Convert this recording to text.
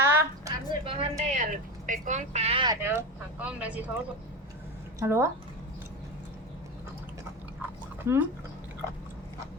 ปลามืดบ่ทันได้อั่นไปกล้องปลาเดี๋ยวหากล้องเดี๋ยวสิโทร ฮัลโหล หืม